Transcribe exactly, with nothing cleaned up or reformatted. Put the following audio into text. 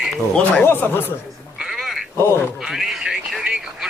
हो साहेब. बरोबर? हो. आणि शैक्षणिक.